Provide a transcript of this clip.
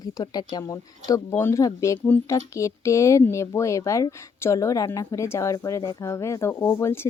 ভিতরটা কেমন। তো বন্ধুরা, বেগুনটা কেটে নেব এবার, চলো রান্নাঘরে যাওয়ার পরে দেখা হবে। তো ও বলছে।